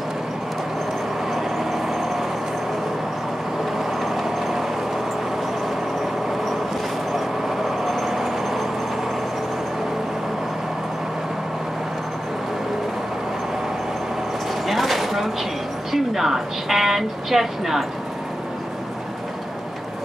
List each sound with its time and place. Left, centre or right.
1.3 s vehicle: centre
4.0 s vehicle: centre
7.2 s vehicle: centre
14.7 s a sound: centre
15.9 s speech: centre